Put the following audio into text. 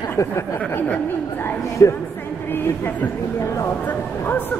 In the meantime, in one century it happened really a lot. Also.